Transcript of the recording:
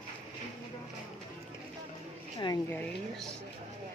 Ayan guys.